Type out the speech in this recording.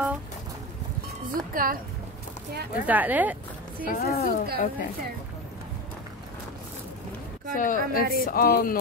Zucca. Yeah. Is that it? See, it's a zucca okay. Right there. So it's all